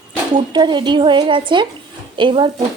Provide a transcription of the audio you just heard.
পুরটা রেডি হয়ে গেছে। এবার পুর।